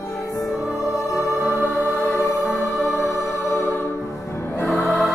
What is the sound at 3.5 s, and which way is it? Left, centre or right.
Music, left.